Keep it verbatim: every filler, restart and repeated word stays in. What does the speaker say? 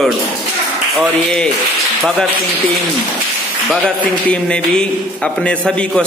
और ये Bhagat Singh team, Bhagat Singh team ने भी अपने सभी को।